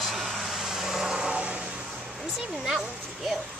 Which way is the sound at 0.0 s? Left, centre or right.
Centre.